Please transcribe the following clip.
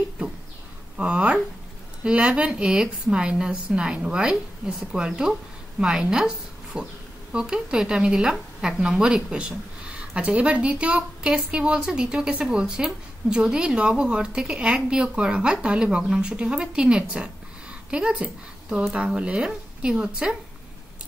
2 or 11x minus 9y is equal to minus 4। Okay, তো এটা আমি দিলাম 1 নম্বর ইকুয়েশন। আচ্ছা, এবার দ্বিতীয় কেস কি বলছে? দ্বিতীয় কেসে বলছে যদি লব হর থেকে 1 বিয়োগ করা হয় তাহলে ভগ্নাংশটি হবে 3/4। ঠিক আছে, তো তাহলে কি হচ্ছে?